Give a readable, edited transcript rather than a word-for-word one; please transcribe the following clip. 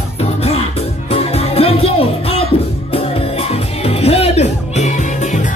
Ha. Then go up. Head.